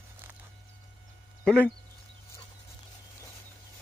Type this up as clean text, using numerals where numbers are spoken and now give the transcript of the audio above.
Bølling.